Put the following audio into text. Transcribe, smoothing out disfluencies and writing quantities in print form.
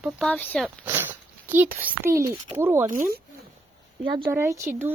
Попався кіт в стилі Куромі. Я, до речі, дуже.